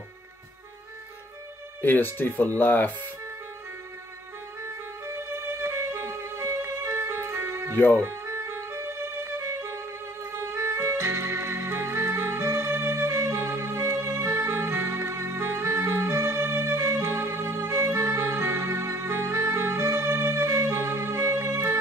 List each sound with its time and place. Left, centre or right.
1.8 s speech: left
5.0 s music: right
7.7 s speech: left
8.1 s music: right
17.8 s music: right
18.1 s music: right